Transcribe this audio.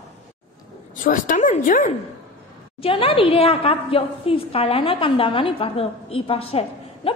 S'ho està menjant! Jo no aniré a cap lloc fins que l'ànec em demani perdó. I per cert, no.